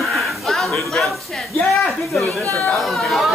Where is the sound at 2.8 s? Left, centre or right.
Centre.